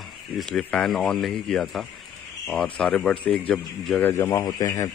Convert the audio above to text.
इसलिए fan on नहीं किया था। और सारे बर्ड्स एक जब जगह जमा होते हैं।